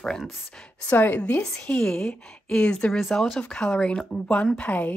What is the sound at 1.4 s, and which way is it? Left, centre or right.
Speech, centre.